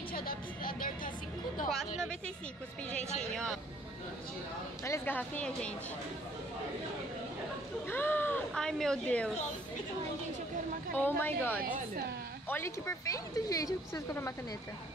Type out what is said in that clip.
Gente, adaptador tá 5 dólares. 4,95 os pingentinhos, ó. Olha as garrafinhas, gente. Ai, meu Deus. Ai, gente, eu quero uma caneta Oh my God. Dessa. Olha que perfeito, gente. Eu preciso comprar uma caneta.